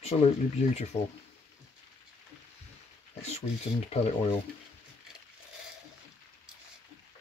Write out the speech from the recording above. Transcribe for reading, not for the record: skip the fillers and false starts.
Absolutely beautiful. That sweetened pellet oil.